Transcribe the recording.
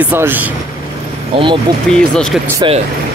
Paysage هما beau paysage كتدفع.